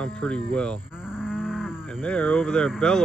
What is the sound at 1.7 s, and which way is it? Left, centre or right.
Speech, centre.